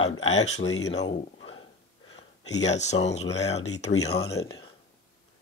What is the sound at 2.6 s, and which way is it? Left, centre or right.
A man's voice, left.